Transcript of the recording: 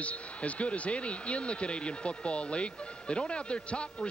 As good as any in the Canadian Football League. They don't have their top